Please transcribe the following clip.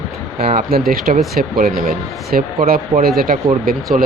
আপনার ডেস্কটপে সেভ করে নেবেন। সেভ করার পরে যেটা করবেন, চলে।